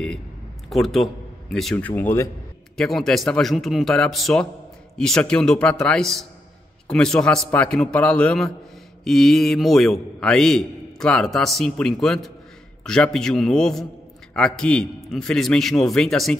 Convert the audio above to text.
Cortou nesse último rolê. O que acontece? Estava junto num tarap só, isso aqui andou para trás, começou a raspar aqui no paralama e moeu. Aí, claro, tá assim por enquanto. Já pedi um novo. Aqui, infelizmente, 90 a